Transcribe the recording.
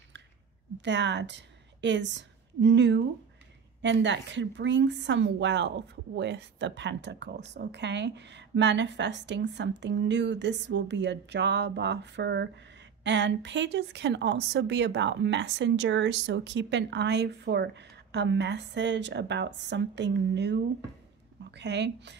that is new and that could bring some wealth with the Pentacles, okay? Manifesting something new. This will be a job offer. And pages can also be about messengers, so keep an eye for a message about something new, okay?